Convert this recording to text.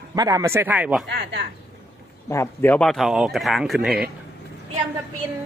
มาดามมาใส่ไทยบ่ จ้าจ้า นะครับเดี๋ยวเบ้าเถาเอากระถางขึ้นเห เตรียมสปิน